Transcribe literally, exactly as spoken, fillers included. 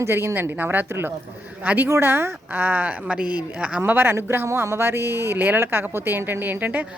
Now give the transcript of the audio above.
జరిగిందండి నవరాత్రుల్లో. అది కూడా ఆ, మరి అమ్మవారి అనుగ్రహము, అమ్మవారి లీలలు కాకపోతే ఏంటండి ఏంటంటే.